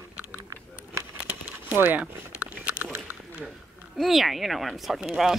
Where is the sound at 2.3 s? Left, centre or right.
Right.